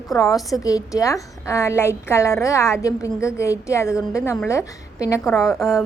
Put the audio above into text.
Cross കയറ്റുക. Light colour ആദ്യം pink കയറ്റി, അതുകൊണ്ട് നമ്മൾ പിന്നെ.